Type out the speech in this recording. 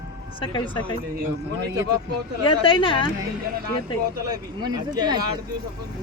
सकाळी सकाळी येत आहे ना, येत. 8 दिवसापासून.